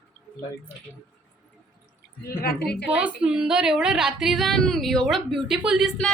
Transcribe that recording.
खूपच सुंदर, एवढं रात्रीचा एवढं ब्युटिफुल दिसणार.